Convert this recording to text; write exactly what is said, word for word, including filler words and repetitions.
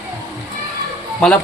Malappuram.